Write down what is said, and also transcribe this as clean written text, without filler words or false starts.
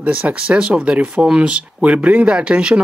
The success of the reforms will bring the attention